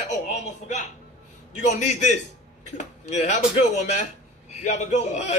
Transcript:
Oh, I almost forgot. You gonna need this. Yeah, have a good one, man. You have a good one.